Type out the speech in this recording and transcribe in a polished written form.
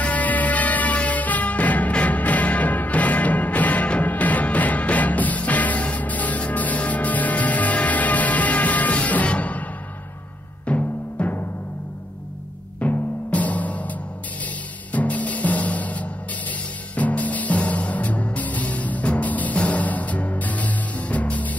(no speech)